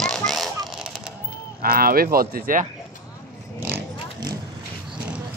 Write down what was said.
Ah, wie fährt das, ja?